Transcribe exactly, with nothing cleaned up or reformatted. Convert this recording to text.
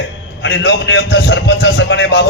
आणि लोकनियुक्त सरपंच सन्मान्य बाबू.